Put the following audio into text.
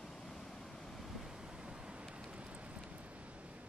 (no speech)